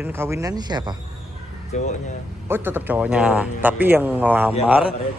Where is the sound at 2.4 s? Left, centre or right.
Centre.